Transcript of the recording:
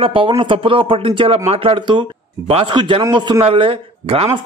పవన్ను తప్పుదోవ పట్టించేలా మాట్లాడుతూ బాస్కు జనం వస్తున్నారులే, గ్రామ.